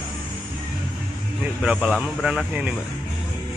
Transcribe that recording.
Ini berapa lama beranaknya ini, Mbak?